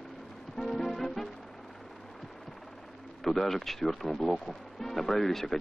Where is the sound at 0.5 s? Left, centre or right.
Centre.